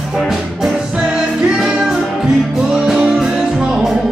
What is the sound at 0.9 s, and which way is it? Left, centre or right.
Music, centre.